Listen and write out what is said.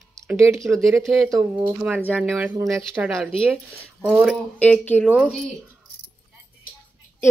1.5 kilo दे रहे थे, तो वो हमारे जानने वाले थे, उन्होंने एक्स्ट्रा डाल दिए। और 1 किलो।